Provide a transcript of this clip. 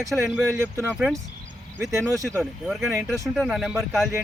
1,80,000 చెప్తున్నాం friends, with ఎన్ఓసితోని. ఎవరికైనా interest ఉంటే నా నెంబర్కి కాల్ చేయండి.